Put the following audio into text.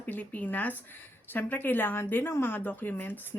Pilipinas. Siyempre, kailangan din ng mga documents.